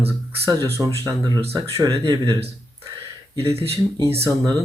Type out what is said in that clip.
Kısaca sonuçlandırırsak şöyle diyebiliriz. İletişim insanların